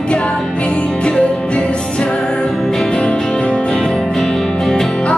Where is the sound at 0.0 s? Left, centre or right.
Left.